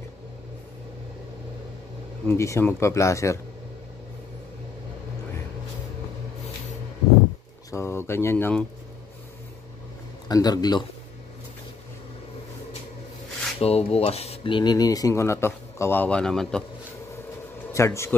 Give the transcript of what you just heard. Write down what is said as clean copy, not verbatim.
Hindi siya magpa-flasher. So ganyan ng underglow. So bukas lilinisin ko na to. Kawawa naman to. Charge ko.